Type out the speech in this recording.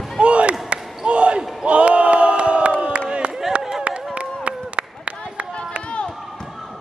Uy! Uy! Uy!